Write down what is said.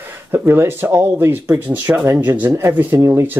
That relates to all these Briggs and Stratton engines and everything you'll need to